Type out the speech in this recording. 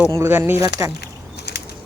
โรงเรือนนี้ละกัน